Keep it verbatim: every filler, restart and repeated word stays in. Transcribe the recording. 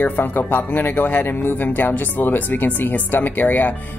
Funko Pop. I'm gonna go ahead and move him down just a little bit so we can see his stomach area.